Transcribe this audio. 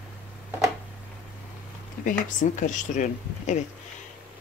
Ve hepsini karıştırıyorum. Evet.